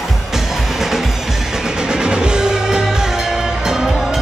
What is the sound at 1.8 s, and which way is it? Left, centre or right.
Music, centre.